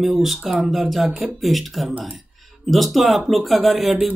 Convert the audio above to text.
उसका अंदर जाके पेस्ट करना है। दोस्तों आप लोग का अगर